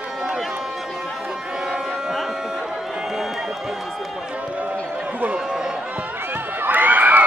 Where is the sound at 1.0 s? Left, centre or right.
Centre.